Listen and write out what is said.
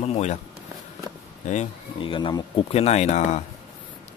Mất mùi được. Đấy, thì là một cục thế này là.